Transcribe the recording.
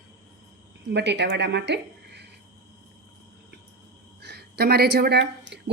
બટેટા વડા માટે. તમારે જેવડા.